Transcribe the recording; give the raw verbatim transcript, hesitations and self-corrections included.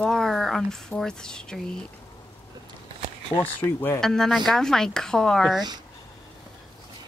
Bar on fourth Street. fourth Street where? And then I got my car.